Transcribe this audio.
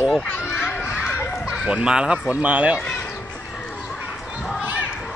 ฝนมาแล้วครับฝนมาแล้ว